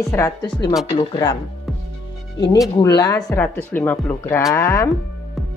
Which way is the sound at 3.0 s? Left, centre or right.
Centre.